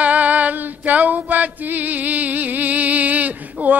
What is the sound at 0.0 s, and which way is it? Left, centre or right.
Female singing, right.